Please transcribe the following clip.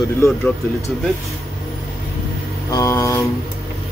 The load dropped a little bit.